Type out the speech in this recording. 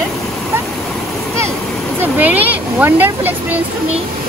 But still, it's a very wonderful experience to me.